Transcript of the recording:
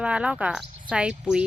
ว่าเราก็ใส่ปุ๋ย